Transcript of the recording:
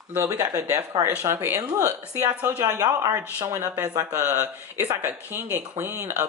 Look, we got the Death card that's showing up here. And look, see, I told y'all, y'all are showing up as like a, it's like a king and queen of